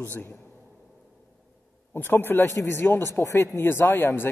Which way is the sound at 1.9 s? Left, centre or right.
Left.